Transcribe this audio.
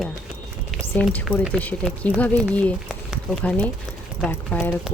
Send করেছে সেটা কিভাবে গিয়ে ওখানে ব্যাকফায়ার।